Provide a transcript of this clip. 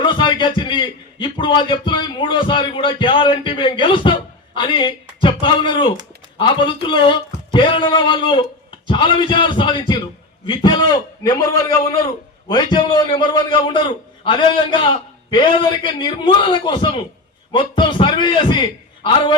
రెండోసారి గెలిచింది. ఇప్పుడు వాళ్ళు చెప్తున్నది మూడోసారి కూడా గ్యారంటీ మేము గెలుస్తాం అని చెప్తా ఉన్నారు. ఆ పద్ధతుల్లో కేరళలో వాళ్ళు చాలా విజయాలు సాధించారు. విద్యలో నెంబర్ 1 గా ఉన్నారు, వైద్యంలో నెంబర్ 1 గా ఉన్నారు. అదేవిధంగా పేదరిక నిర్మూలన కోసము మొత్తం సర్వే చేసి 60